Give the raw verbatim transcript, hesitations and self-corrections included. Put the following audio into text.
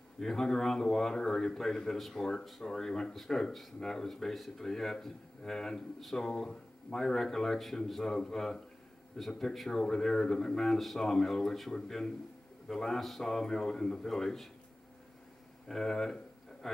You hung around the water, or you played a bit of sports, or you went to Scouts, and that was basically it. And so my recollections of, uh, there's a picture over there of the McManus Sawmill, which would have been the last sawmill in the village. Uh,